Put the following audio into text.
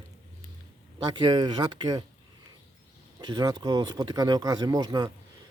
Takie rzadkie czy rzadko spotykane okazy można.